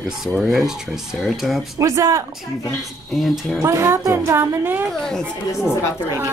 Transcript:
Stegosaurus, Triceratops, Was that T-Rex, and pterodactyl. What happened, Dominic? That's cool. This is about the radio.